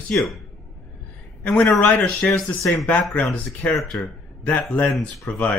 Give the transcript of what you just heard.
You. And when a writer shares the same background as a character, that lens provides.